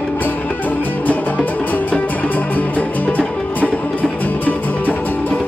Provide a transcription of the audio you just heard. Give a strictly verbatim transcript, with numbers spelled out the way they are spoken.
(no speech)